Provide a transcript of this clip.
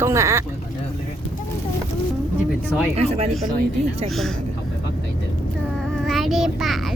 ກ້ອງໜ້າ. มันจะเป็นซอย สบายดีปะลุงติ ใส่กล้องหน้า เข้าไปบักไกลเติบ สวัสดีป้า